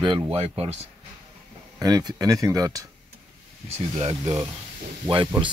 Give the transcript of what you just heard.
Wipers, anything that this is like the wipers.